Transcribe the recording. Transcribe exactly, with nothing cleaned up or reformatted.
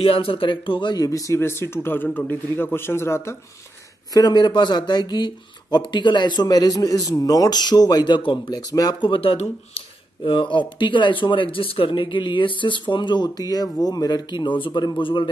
ये answer correct होगा। ये भी C B S E two thousand twenty three का क्वेश्चन रहा था। फिर मेरे पास आता है कि optical isomerism is not show by the complex. मैं आपको बता दूं, optical isomer exist करने के लिए सिस फॉर्म जो होती है वो मिरर की non super imposable.